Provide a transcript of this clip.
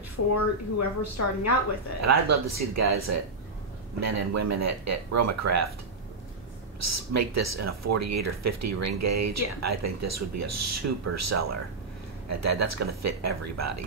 For whoever's starting out with it. And I'd love to see the guys at men and women at RomaCraft make this in a 48 or 50 ring gauge. Yeah. I think this would be a super seller at that. That's going to fit everybody.